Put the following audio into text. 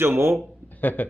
2.5.